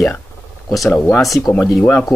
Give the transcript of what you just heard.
Kosa la uasi kwa mwajiri wako.